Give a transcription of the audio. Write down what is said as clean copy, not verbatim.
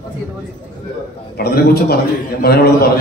പടത്തിനെ കുറിച്ച് പറഞ്ഞു, ഞാൻ പറയാനുള്ളത് പറഞ്ഞു.